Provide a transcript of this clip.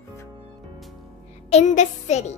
In the city.